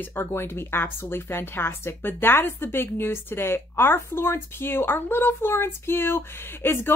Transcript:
Are going to be absolutely fantastic. But that is the big news today. Our Florence Pugh, our little Florence Pugh, is